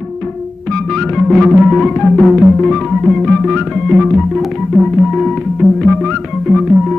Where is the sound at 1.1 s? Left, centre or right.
Centre.